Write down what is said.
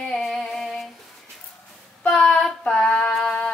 Papa.